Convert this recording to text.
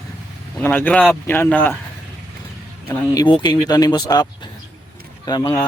Mga na-Grab nga na kanang i-booking bitaw nimo sa app, kanang mga.